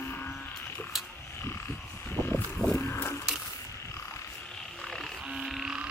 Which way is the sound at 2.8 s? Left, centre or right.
Left.